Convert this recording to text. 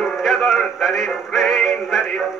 Together, let it rain, let it.